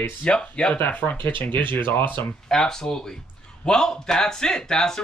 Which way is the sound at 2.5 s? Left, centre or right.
Centre.